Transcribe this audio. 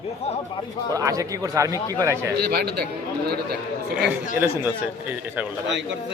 ওরা আসে কি করছে, আর্মি কি করে আসে? এটা সুন্দর আছে এই ছাগলটা।